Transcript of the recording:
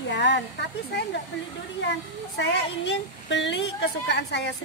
Tapi saya nggak beli durian. Saya ingin beli kesukaan saya.